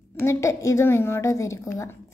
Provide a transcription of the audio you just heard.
എന്നിട്ട് ഇതും ഇങ്ങോട്ട് തിരിക്കുക.